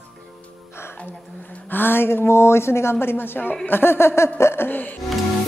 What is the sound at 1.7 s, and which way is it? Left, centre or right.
A woman's voice, left.